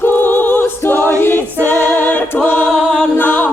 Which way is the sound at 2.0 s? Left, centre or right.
Left.